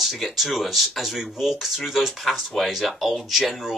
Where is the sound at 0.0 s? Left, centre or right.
Centre.